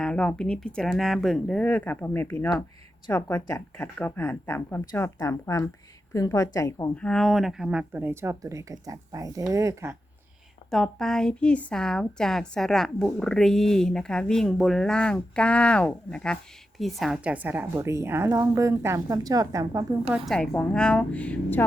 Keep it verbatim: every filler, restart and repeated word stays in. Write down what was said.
ลองพินิจพิจารณาเบิ่งเด้อค่ะพ่อแม่พี่น้องชอบก็จัดขัดก็ผ่านตามความชอบตามความพึงพอใจของเฮานะคะมักตัวใดชอบตัวใดก็จัดไปเด้อค่ะ ต่อไปพี่สาวจากสระบุรีนะคะ วิ่งบนล่างเก้านะคะ พี่สาวจากสระบุรีอ่ะลองเบิ่งตามความชอบตามความพึงพอใจของเฮาชอบ